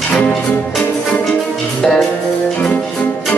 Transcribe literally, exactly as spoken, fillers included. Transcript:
(no speech)